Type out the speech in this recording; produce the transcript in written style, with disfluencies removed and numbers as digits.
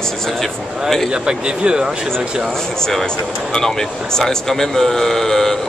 C'est ça qui est fou. Ouais, il n'y a pas que des vieux, hein, chez Nokia. Hein. C'est vrai, c'est vrai. Non, non, mais ça reste quand même.